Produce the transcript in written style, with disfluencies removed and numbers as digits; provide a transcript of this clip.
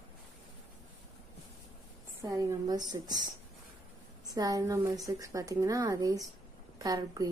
Saree number 6. Saree number 6 பார்த்தீங்கன்னா அதே farad green.